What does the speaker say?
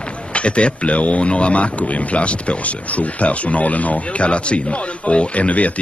Ett äpple och några mackor i en plastpåse. Jourpersonalen har kallats in och ännu vet